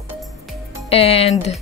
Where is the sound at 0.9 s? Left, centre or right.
Left.